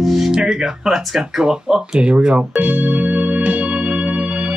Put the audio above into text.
There you go. That's kind of cool. Okay, here we go.